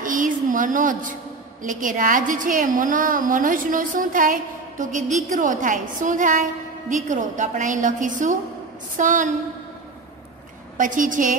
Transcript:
Is Manoj, એટલે કે રાજ છે મનોજનો શું થાય? તો કે દીકરો થાય. શું થાય? દીકરો. તો આપણે અહીં લખીશું સન. પછી છે.